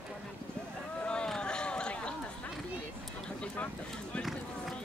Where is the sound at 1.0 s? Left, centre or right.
Left.